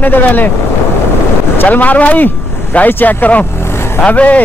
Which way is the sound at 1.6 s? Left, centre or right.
Left.